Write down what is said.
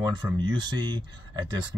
One from UC at Disc.